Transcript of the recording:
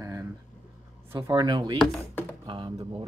And so far no leaks. The motor.